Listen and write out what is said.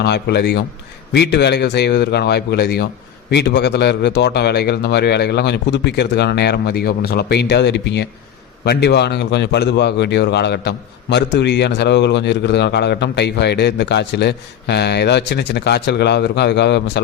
வாய்ப்புகள் அதிகம். வீட்டு வேலைகள் செய்வதற்கான வாய்ப்புகள் அதிகம். வீட்டு பக்கத்தில் இருக்கிற தோட்டம் வேலைகள், இந்த மாதிரி வேலைகள்லாம் கொஞ்சம் புதுப்பிக்கிறதுக்கான நேரம் அதிகம் அப்படின்னு சொல்லலாம். பெயிண்டாவது அடிப்பீங்க. வண்டி வாகனங்கள் கொஞ்சம் பழுது பார்க்க வேண்டிய ஒரு காலகட்டம். மருத்துவ ரீதியான செலவுகள் கொஞ்சம் இருக்கிறதுக்கான காலகட்டம். டைஃபாய்டு, இந்த காய்ச்சல், ஏதாவது சின்ன சின்ன காய்ச்சல்களாவது இருக்கும், அதுக்காக நம்ம செலவு.